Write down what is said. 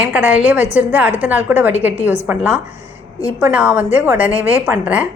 கடாயிலே வச்சுருந்து அடுத்த நாள் கூட வடிகட்டி யூஸ் பண்ணலாம். இப்போ நான் வந்து உடனேவே பண்ணுறேன்.